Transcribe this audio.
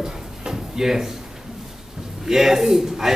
Yes. Yes. I.